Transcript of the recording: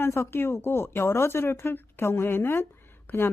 끼우고 여러 줄을 풀 경우에는 그냥.